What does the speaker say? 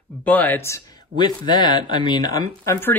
But with that, I mean, I'm pretty